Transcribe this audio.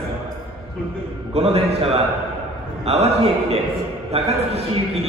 この電車は淡路駅で高槻市行きに。